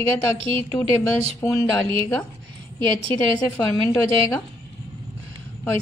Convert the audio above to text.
ताकि 2 टेबलस्पून डालिएगा, ये अच्छी तरह से फर्मेंट हो जाएगा। और।